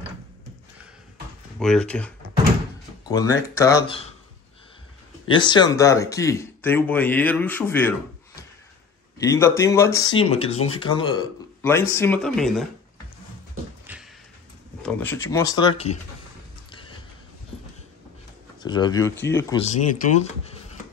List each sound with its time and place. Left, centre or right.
1.6 s speech: centre
5.2 s speech: centre
9.2 s speech: centre
13.9 s a sound: centre
14.8 s speech: centre
18.6 s speech: centre
20.0 s speech: centre